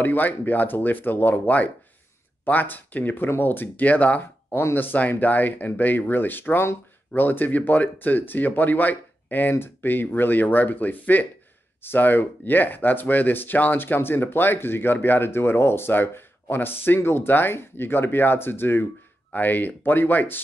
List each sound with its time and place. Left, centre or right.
0.0 s speech: left
4.6 s speech: left